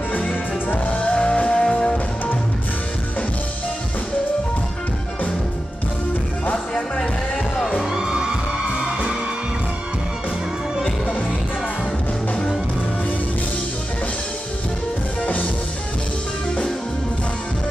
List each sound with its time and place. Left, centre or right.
0.3 s music: left
1.0 s music: left
7.9 s music: centre